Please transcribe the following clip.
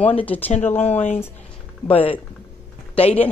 Wanted the tenderloins, but they didn't.